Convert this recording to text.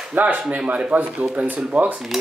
Last में हमारे पास दो पेंसिल बॉक्स, ये।